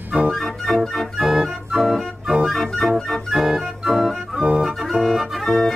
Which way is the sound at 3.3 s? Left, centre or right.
Centre.